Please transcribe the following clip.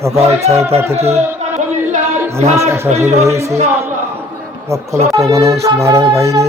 সকাল 6টা থেকে মানুষ আসা শুরু হয়েছে। লক্ষ লক্ষ মানুষ মাঠের বাইরে।